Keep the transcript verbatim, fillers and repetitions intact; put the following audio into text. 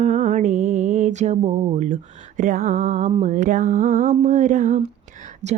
જ બોલો રામ રામ રામ.